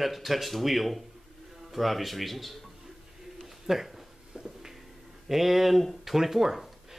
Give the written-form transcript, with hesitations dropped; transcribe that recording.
Not to touch the wheel for obvious reasons. There. And 24.